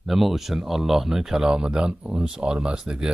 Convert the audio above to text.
Nima uchun Allohning kalomidan uns olmasligi?